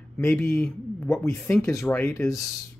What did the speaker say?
Maybe what we think is right is